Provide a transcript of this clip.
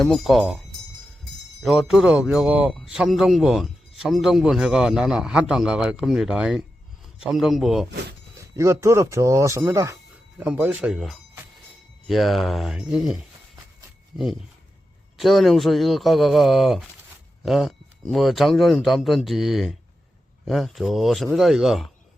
먹고 요 두릅 요거 3등분 해가 나는 한땅 가갈 겁니다. 3등분 이거 두릅 좋습니다. 한번 보이소 이거. 이야, 재원형수 이거 가가가 뭐 장조림 담든지, 좋습니다 이거.